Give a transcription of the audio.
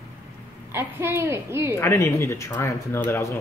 I can't even eat it. I didn't even need to try them to know that I was going to.